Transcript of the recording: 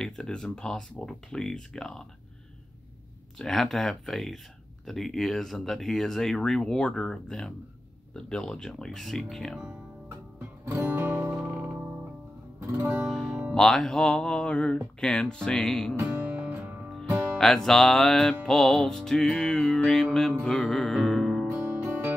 It is impossible to please God. So you have to have faith that He is, and that He is a rewarder of them that diligently seek Him. My heart can sing as I pause to remember.